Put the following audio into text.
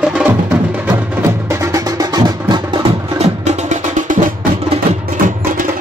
(no speech)